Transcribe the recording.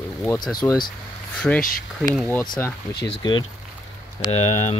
Water source, fresh, clean water, which is good.